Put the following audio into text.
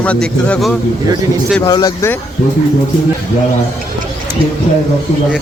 তোমরা দেখতে থাকো, ভিডিওটি নিশ্চয়ই ভালো লাগবে। প্রতি বছর যারা স্বেচ্ছায় রক্তদান।